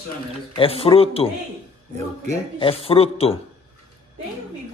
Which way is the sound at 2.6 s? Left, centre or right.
Centre.